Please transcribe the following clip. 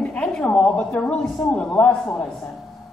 Enter them all, but they're really similar, the last load I sent.